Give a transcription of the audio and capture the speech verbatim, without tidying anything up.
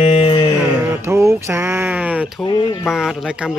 ធូកសាធុបាទឥឡូវកម្ម។